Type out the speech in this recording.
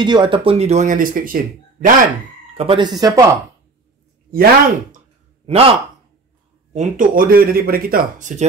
Video ataupun di ruangan description. Dan kepada sesiapa yang nak untuk order daripada kita secara